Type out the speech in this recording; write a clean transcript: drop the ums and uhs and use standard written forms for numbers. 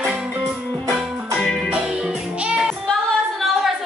Follow us on all of our